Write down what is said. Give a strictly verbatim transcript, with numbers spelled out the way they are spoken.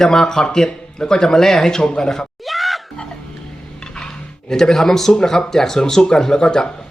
จะมาขอดเกล็ดแล้วก็จะมาแล่ให้ชมกันนะครับ เดี๋ยวจะไปทำน้ำซุปนะครับ แจกส่วนน้ำซุปกันแล้วก็จะ